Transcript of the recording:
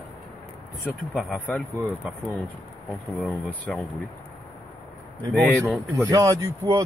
Surtout par rafale, quoi. Parfois, on pense qu'on va se faire envoler. Mais bon, tout va bien. Jean a du poids.